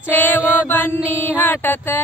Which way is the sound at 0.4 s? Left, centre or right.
Right.